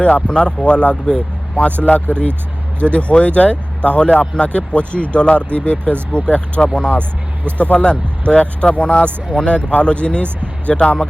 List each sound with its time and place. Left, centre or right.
0.1 s speech: left
2.8 s speech: left